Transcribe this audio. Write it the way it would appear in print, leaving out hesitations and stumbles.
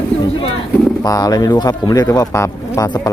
นี่ ปลาอะไรไม่รู้ครับ ผมเรียกแต่ว่าปลาสับปะ